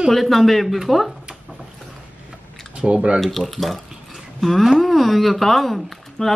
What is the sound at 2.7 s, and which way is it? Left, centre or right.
Speech, right.